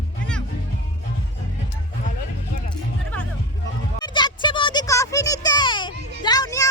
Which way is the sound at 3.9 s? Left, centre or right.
Centre.